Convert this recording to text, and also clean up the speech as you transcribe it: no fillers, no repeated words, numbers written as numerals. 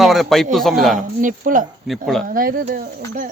Pipe സംവിധാനം. Nipple. Nipple. അതായത് ഇത് ഇവിടെ.